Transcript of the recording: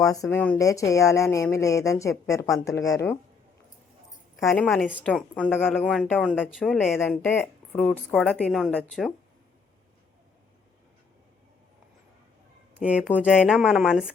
ఉపవాసమే ఉండే చేయాలి అని ఏమీ లేదని చెప్పారు పంతులు గారు. కానీ మన ఇష్టం, ఉండగలగు అంటే ఉండొచ్చు, లేదంటే ఫ్రూట్స్ కూడా తిని ఉండొచ్చు. ఏ పూజ అయినా మన మనసు.